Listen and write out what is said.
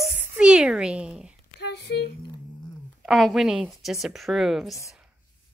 Siri. Can I see? Oh, Winnie disapproves.